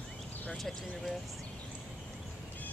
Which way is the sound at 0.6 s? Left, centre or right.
Centre.